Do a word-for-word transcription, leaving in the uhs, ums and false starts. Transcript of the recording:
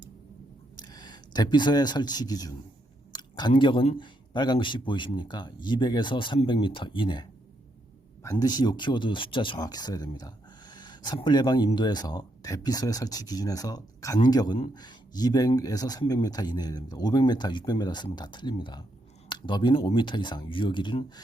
대피소의 설치 기준. 간격은 빨간 글씨 보이십니까? 이백에서 삼백 미터 이내. 반드시 이 키워드 숫자 정확히 써야 됩니다. 산불 예방 임도에서 대피소의 설치 기준에서 간격은 이백에서 삼백 미터 이내여야 됩니다. 오백 미터, 육백 미터 쓰면 다 틀립니다. 너비는 오 미터 이상, 유효 길이는